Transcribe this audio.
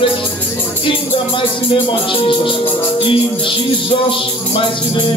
In the mighty name of Jesus. In Jesus' mighty name.